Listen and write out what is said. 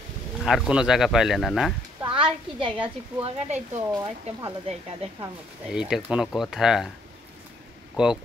আর কোনো জায়গা পাইলে না? না তো আর কি জায়গা আছে? কুয়াকাটাই তো একটা ভালো জায়গা দেখার মতো। এইটা কোনো কথা?